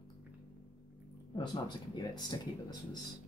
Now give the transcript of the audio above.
Well, sometimes it can be a bit sticky, but this was